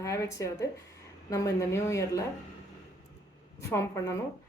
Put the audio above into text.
ஹேபிட்ஸையாவது நம்ம இந்த நியூ இயரில் ஃபார்ம் பண்ணணும்.